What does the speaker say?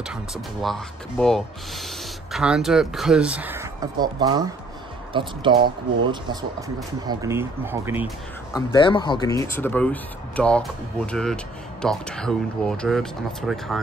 Tanks are black, but kinda because I've got that, that's dark wood, that's what I think that's mahogany, and they're mahogany, so they're both dark wooded, dark toned wardrobes, and that's what I kind